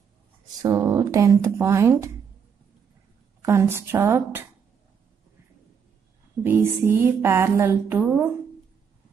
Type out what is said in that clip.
So 10th point, construct BC parallel to